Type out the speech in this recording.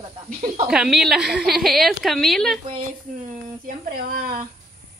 Camila. Es Camila. Pues siempre va.